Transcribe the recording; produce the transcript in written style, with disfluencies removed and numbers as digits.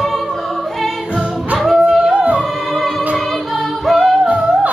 Halo, halo, I can see your halo, halo.